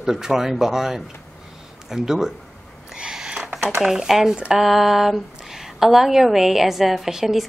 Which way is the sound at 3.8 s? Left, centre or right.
Centre.